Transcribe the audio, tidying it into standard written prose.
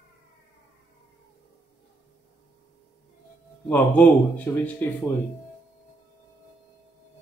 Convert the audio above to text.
Ó, gol. Deixa eu ver de quem foi.